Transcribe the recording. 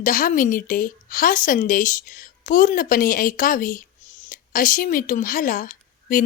10 मिनिटे हा संदेश पूर्णपणे ऐकावे अशी मी तुम्हाला.